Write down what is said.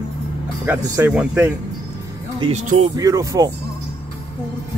I forgot to say one thing. These two beautiful